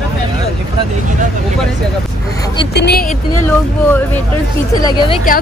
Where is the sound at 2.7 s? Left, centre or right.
Left.